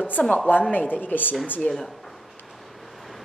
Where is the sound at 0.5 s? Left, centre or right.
Left.